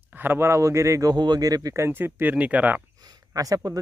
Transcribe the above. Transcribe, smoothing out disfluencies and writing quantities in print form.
हरभरा वगैरे, गहू वगैरे पिकांची पेरणी करा. अशा पद्धती.